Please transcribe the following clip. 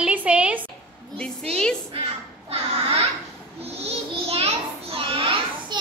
Says this is Appa. He wears a.